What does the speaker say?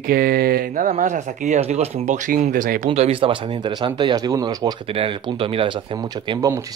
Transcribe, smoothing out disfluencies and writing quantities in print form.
Que nada más, hasta aquí ya os digo este unboxing desde mi punto de vista bastante interesante. Ya os digo, uno de los juegos que tenía en el punto de mira desde hace mucho tiempo. Muchísimas